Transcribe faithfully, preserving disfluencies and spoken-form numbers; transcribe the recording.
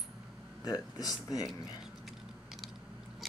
That this thing.